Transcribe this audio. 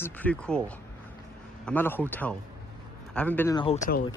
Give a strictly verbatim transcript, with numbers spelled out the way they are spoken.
This is pretty cool. I'm at a hotel. I haven't been in a hotel like